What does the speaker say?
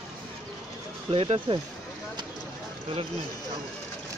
Plate আছে? Plate নেই।